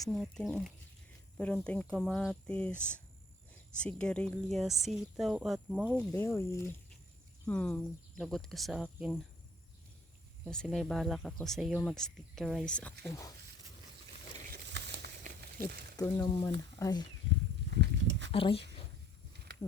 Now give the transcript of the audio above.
Natin oh. Meron tayong kamatis, sigarilyas, sitaw at mulberry. Lagot ka sa akin. Kasi may balak ako sa iyo, mag-sticky rice ako. Ito naman ay aray.